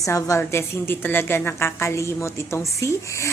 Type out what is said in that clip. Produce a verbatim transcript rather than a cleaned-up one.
Valdez, hindi talaga nakakalimot itong si